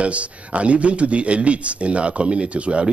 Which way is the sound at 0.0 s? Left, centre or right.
Right.